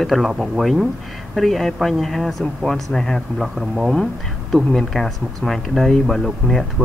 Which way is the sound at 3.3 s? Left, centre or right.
Centre.